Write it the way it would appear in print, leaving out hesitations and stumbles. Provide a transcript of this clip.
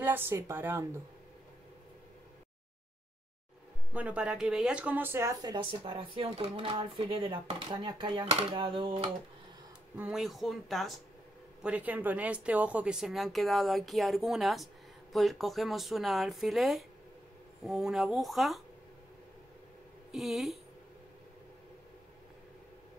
Separando. Bueno, para que veáis cómo se hace la separación con un alfiler de las pestañas que hayan quedado muy juntas, por ejemplo, en este ojo que se me han quedado aquí algunas, pues cogemos un alfiler o una aguja y